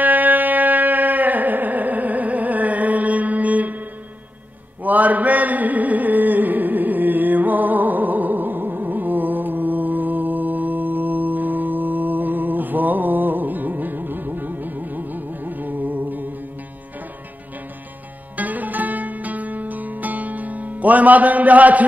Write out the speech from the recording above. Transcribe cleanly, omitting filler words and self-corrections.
Mi var benim of, of. Koymadın daha.